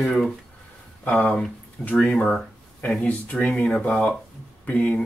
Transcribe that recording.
Dreamer, and he's dreaming about being